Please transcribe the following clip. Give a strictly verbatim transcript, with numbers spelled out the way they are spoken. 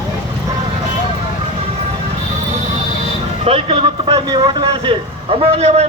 Cycle గుర్తుపై మీ vote వేసి అమూల్యమైన.